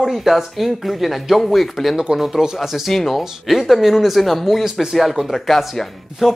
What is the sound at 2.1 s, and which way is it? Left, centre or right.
Speech, centre.